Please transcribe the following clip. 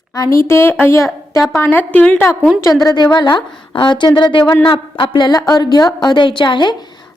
आणि ते त्या पाण्यात तीळ टाकून चंद्रदेवांना आपल्याला अर्घ्य द्यायचे आहे.